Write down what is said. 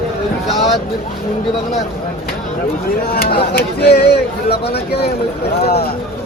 मुंडी बघ ना. कच्चे खुल्लापणा क्या है?